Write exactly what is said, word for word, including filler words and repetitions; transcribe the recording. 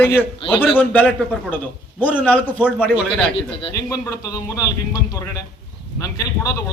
ಒಬ್ಬರಿಗೆ ಒಂದು ballot paper ಕೊಡೋದು, ಮೂರು ನಾಲ್ಕು ಫೋಲ್ಡ್ ಮಾಡಿ ಒಳಗಡೆ ಹಾಕಿದ್ದಾರೆ. ಹೆಂಗ್ ಬಂದ್ಬಿಡುತ್ತದು? ಮೂರ್ನಾಲ್ಕು ಹೆಂಗ್ ಬಂತು ಹೊರಗಡೆ? ನನ್ನ ಕೈಲಿ ಕೊಡೋದು.